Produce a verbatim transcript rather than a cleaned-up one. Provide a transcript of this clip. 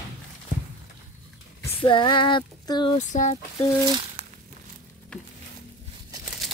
Satu, satu.